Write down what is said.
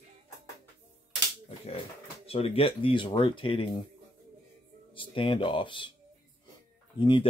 Okay, so to get these rotating standoffs, you need to